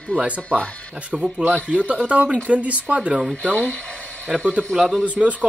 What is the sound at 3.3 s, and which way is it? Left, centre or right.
Speech, left.